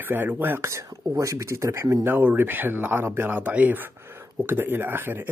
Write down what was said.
فيها الوقت، واش بغيتي تربح منها، والربح العربي راه ضعيف وكذا إلى اخره.